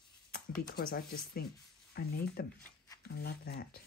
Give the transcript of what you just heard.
because I just think I need them. I love that.